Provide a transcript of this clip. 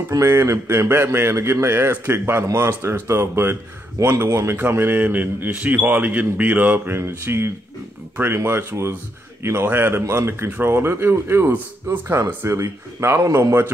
Superman and Batman are getting their ass kicked by the monster and stuff, but Wonder Woman coming in and she hardly getting beat up, and she pretty much was, you know, had him under control. It was kind of silly. Now, I don't know much.